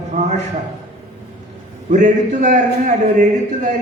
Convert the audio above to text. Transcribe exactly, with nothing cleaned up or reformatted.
ഭാഷ. ഒരു എഴുത്തുകാരന് അല്ലെ ഒരു എഴുത്തുകാരി.